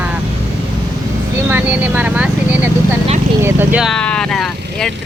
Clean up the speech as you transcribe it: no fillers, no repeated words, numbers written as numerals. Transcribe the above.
સીમાને એને મારા માસીને એને દુકાન નાખી છે. તો જો આ.